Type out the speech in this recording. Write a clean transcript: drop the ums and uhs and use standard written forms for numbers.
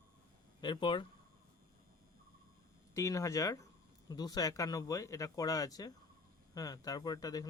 এরপর 3291, এটা করা আছে। হ্যাঁ, তারপর এটা দেখে।